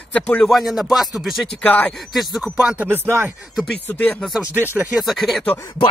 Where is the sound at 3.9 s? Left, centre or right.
Centre.